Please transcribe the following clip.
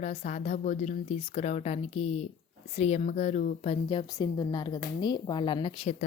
సాదా భోజనం తీసుకురావడానికి శ్రీ అమ్మగారు పంజాబ్ సింధ్ ఉన్నారు కదండి, వాళ్ళ అన్నక్షేత్ర.